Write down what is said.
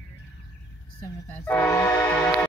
757 3.